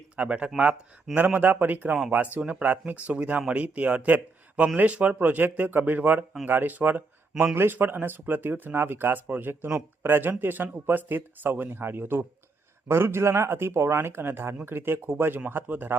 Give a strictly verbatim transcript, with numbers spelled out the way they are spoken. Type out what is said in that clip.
આ બેઠકમાં નર્મદા પરિક્રમા વાસીઓને પ્રાથમિક સુવિધા મળી તે અર્થે વમલેશ્વર પ્રોજેક્ટ, કબીરવડ, અંગારેશ્વર, મંગલેશ્વર અને શુક્લતીર્થના વિકાસ પ્રોજેક્ટનું પ્રેઝન્ટેશન ઉપસ્થિત સૌએ નિહાળ્યું હતું. ભરૂચ જિલ્લાના અતિ પૌરાણિક અને ધાર્મિક રીતે ખૂબ જ મહત્વ ધરાવતા.